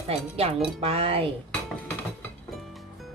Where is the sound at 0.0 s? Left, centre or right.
Right.